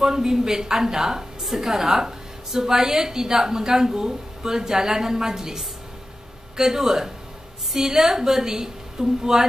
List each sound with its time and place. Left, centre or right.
0.0 s a woman's voice: centre